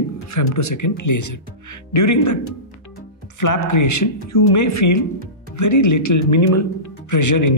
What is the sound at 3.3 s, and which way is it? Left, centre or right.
Speech, left.